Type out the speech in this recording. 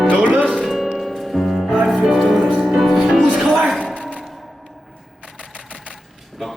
Dollars? 5 dollars. Who's card?